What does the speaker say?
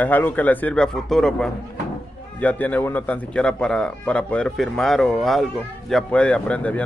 Es algo que le sirve a futuro, pues. Ya tiene uno tan siquiera para poder firmar o algo. Ya puede, aprende bien.